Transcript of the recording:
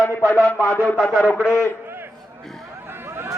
आणि पैलवान महादेव तात्या रोकडे.